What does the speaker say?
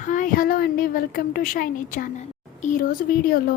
Hi hello అండి, welcome to shiny channel. ఈరోజు వీడియోలో